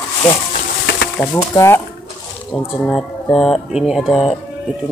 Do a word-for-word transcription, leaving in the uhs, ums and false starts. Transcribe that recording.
Oke, kita buka dan ternyata ini ada itu.